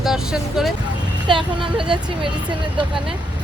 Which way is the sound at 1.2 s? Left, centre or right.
Centre.